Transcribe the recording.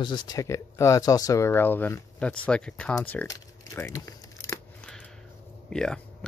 Was this ticket? Oh, that's also irrelevant. That's like a concert thing. Yeah.